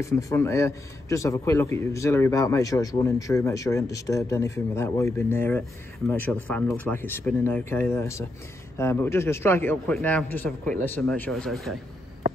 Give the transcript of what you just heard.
From the front here, just have a quick look at your auxiliary belt, make sure it's running true, make sure you haven't disturbed anything with that while you've been near it, and make sure the fan looks like it's spinning okay there. So, but we're just going to strike it up quick now, just have a quick listen, make sure it's okay.